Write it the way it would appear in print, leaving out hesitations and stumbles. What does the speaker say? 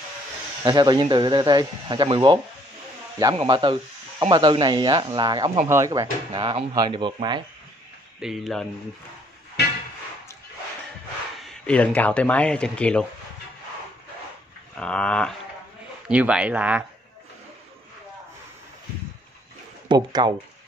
Tại sao tự nhiên từ TT 114 giảm còn 34? Ống 34 này á, là ống không hơi các bạn. Đó, ống hơi này vượt máy đi lên cao tới máy trên kia luôn. Đó. Như vậy là bồn cầu.